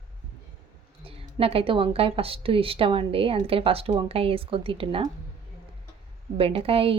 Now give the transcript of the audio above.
నాకైతే వంకాయ ఫస్ట్ ఇష్టం అండి, అందుకని ఫస్ట్ వంకాయ వేసుకొని తింటున్నా. బెండకాయ.